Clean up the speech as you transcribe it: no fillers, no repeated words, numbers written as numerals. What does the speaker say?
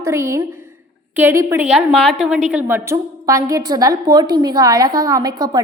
துறையின் கெடிப்பிடியால் மாட்டு வண்டிகள் மற்றும் பங்கேற்றதால் போட்டி மிக அழகாக அமைக்கப்பட்டு.